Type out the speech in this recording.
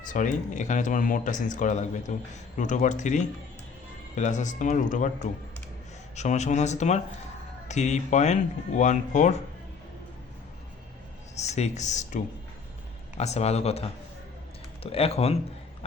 Sorry, এখানে তোমার মোডটা change করা লাগবে। তো √3 প্লাস আছে তোমার √2 সমান সমান হচ্ছে তোমার 3.1462। আচ্ছা, ভালো কথা। তো এখন